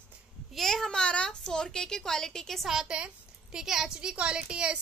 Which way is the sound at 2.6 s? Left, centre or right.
Centre.